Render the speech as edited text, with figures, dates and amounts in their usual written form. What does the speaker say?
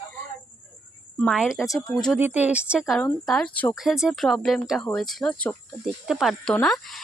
মায়ের কাছে পুজো দিতে এসছে, কারণ তার চোখে যে প্রবলেমটা হয়েছিল, চোখটা দেখতে পারতো না।